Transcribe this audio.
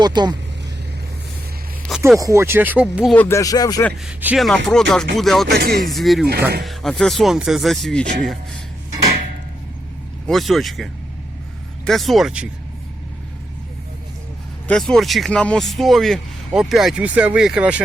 Потом, хто хоче, щоб було дешевше, ще на продаж буде отакий звірюка. А це сонце засвічує. Ось очки. Тесорчик. Тесорчик на мостові. Опять усе викрашено.